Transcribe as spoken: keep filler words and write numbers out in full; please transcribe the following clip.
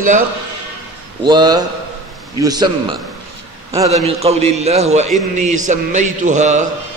ويسمى. هذا من قول الله: وإني سميتها.